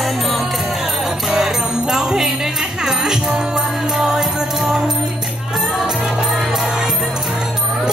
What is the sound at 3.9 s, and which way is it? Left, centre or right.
Music, centre.